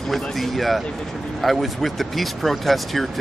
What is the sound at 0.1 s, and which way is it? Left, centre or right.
Speech, centre.